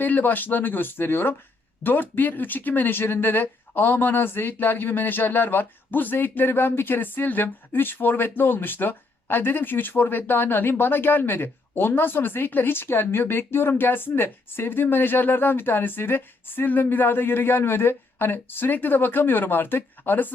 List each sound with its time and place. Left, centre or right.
0.0 s speech: left